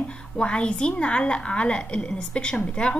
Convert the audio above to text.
وعايزين نعلق على ال inspection بتاعه.